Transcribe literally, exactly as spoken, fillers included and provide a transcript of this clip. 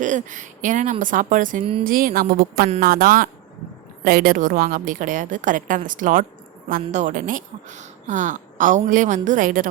ஏன்னா நம்ம சாப்பாடு செஞ்சு நம்ம புக் பண்ணால் தான் ரைடர் வருவாங்க அப்படி கிடையாது. கரெக்டாக அந்த ஸ்லாட் வந்த உடனே அவங்களே வந்து ரைடரை.